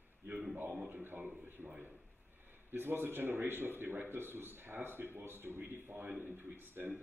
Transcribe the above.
Jürgen Baumert and Karl Ulrich Meyer. This was a generation of directors whose task it was to redefine and to extend